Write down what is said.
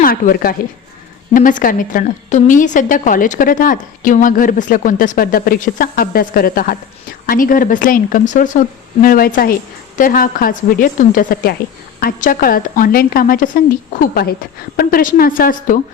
Smart work आहे. नमस्कार मित्रांनो, तुम्हीही सध्या कॉलेज करत आहात किंवा घर बसल्या कोणत्या स्पर्धा परीक्षेचा अभ्यास करत आहात आणि घर बसल्या इन्कम सोर्स मिळवायचा आहे, तर हा खास व्हिडिओ तुमच्यासाठी आहे. आजच्या काळात ऑनलाईन कामाच्या संधी खूप आहेत, पण प्रश्न असा असतो.